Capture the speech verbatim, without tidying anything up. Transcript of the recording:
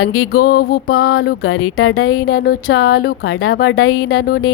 గంగిగోవు పాలు గరిటడైనను చాలు కడవడైనను.